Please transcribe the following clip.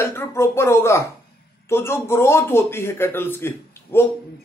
shelter proper होगा तो जो ग्रोथ होती है कैटल्स की वो